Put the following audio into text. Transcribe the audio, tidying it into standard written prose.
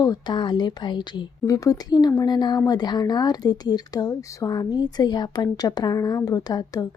होता आले पाहिजे. विभूती नमन नाम ध्यानार्धी तीर्थ, स्वामीच ह्या पंचप्राणामृतात.